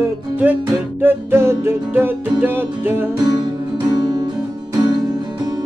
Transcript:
Da, da, da, da, da, da, da, da.